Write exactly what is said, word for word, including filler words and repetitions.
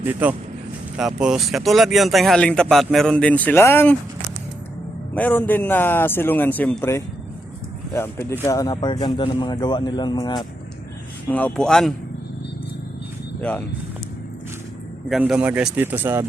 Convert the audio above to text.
Dito. Tapos katulad yung tanghaling tapat, meron din silang meron din na silungan siyempre. Yan, pwede ka, napakaganda ng mga gawa nilang mga mga upuan. Yan. Ganda mga guys dito sa.